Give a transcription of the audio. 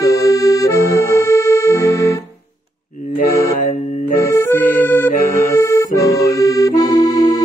Соль, ля. Ля, ля, си, ля, соль, ми.